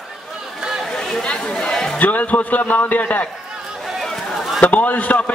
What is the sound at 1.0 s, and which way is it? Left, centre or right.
A man's voice, centre.